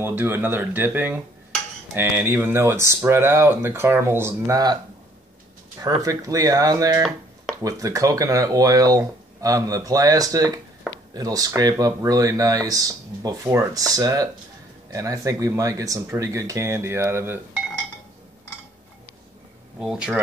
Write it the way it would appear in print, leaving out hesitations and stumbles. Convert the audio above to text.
We'll do another dipping, and even though it's spread out and the caramel's not perfectly on there, with the coconut oil on the plastic, it'll scrape up really nice before it's set, and I think we might get some pretty good candy out of it. We'll try.